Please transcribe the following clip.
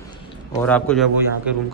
और आपको जो है वो यहाँ के रूम।